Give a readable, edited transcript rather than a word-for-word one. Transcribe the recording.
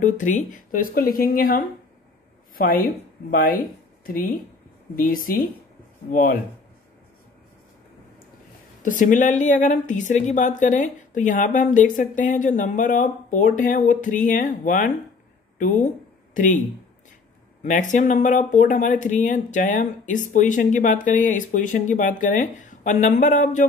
2 3, तो इसको लिखेंगे हम 5/3 DC valve. तो सिमिलरली अगर हम तीसरे की बात करें तो यहाँ पे हम देख सकते हैं जो number of port हैं वो 3 हैं, 1 2 3। Maximum number of port हमारे 3 हैं, चाहे हम इस पोजीशन की बात करें या इस पोजीशन की बात करें। और नंबर ऑफ जो